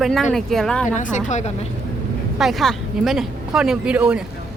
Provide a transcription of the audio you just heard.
ไปนั่งในเกล่านะคะ ไปนั่ง sex toy ก่อนไหม ไปค่ะ เห็นไหมเนี่ยเข้าในวิดีโอเนี่ย